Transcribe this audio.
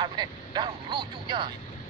Aneh dan lucunya.